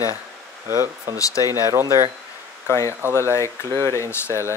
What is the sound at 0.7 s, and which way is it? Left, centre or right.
Speech, right.